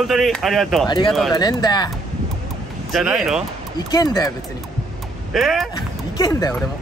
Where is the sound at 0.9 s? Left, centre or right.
Centre.